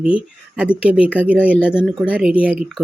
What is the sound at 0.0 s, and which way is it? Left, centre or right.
Speech, centre.